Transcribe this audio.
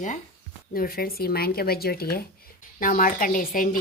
ಈಗ ನೋಡಿ ಫ್ರೆಂಡ್ಸ್, ಈ ಮಾವಿನಕಾಯಿ ಬಜ್ಜಿ ಒಟ್ಟಿಗೆ ನಾವು ಮಾಡ್ಕೊಂಡು ಈ.